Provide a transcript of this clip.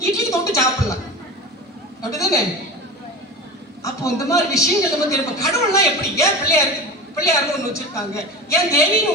இட்லி தொட்டு சாப்பிடலாம், அப்படிதானே? அப்போ இந்த மாதிரி விஷயங்கள் நம்ம தெரியும். கடவுள்னா எப்படி, ஏன் பிள்ளையாருன்னு ஒண்ணு வச்சிருக்காங்க, ஏன் தேவின்னு?